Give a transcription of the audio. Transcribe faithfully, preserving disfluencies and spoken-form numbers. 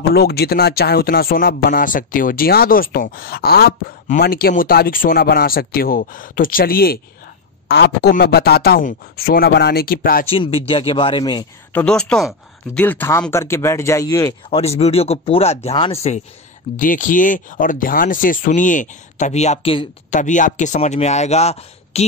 लोग जितना चाहें उतना सोना बना सकते हो। जी हाँ दोस्तों, आप मन के मुताबिक सोना बना सकते हो। तो चलिए आपको मैं बताता हूँ सोना बनाने की प्राचीन विद्या के बारे में। तो दोस्तों दिल थाम करके बैठ जाइए और इस वीडियो को पूरा ध्यान से देखिए और ध्यान से सुनिए, तभी आपके तभी आपके समझ में आएगा कि।